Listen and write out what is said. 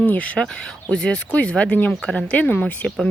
Раніше, у зв'язку із введенням карантину, ми всі